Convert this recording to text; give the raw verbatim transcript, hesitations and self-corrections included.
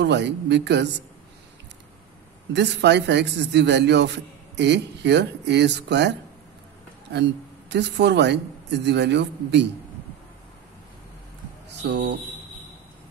Y because this five x is the value of a here, a square, and this four y is the value of b. So.